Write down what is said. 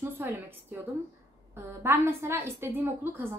Şunu söylemek istiyordum. Ben mesela istediğim okulu kazanamadım.